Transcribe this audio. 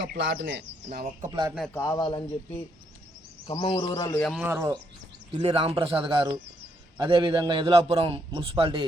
నా ఒక్క ప్లాట్నే కావాలని చెప్పి ఖమ్మం రూరల్ ఎంఆర్ఓ పిల్లి రాంప్రసాద్ గారు, అదేవిధంగా ఎదులాపురం మున్సిపాలిటీ